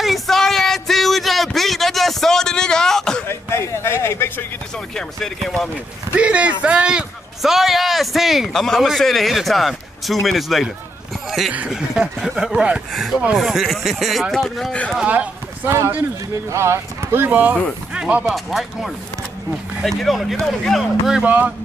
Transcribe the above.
Same sorry ass team we just beat. That just sold the nigga out. Hey, make sure you get this on the camera. Say it again while I'm here. These same sorry ass team. I'm gonna say it ahead of time. 2 minutes later. Right. Come on. Same energy, nigga. All right. Three ball. Pop out. Right corner. Hey, get on him, get on him, get on him. Three ball.